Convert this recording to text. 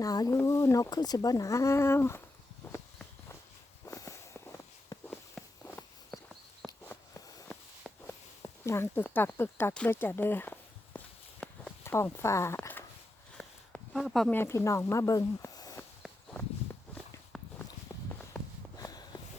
หนาวอยู่นกคือสิบ่หนาว ย่างกึกกักกึกกักเด้อจ้ะเด้อ ท้องฟ้า พาพ่อแม่พี่น้องมาเบิง